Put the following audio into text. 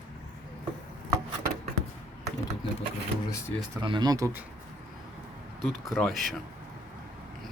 Ну, тут не покажу вже з цієї сторони. Ну тут краще.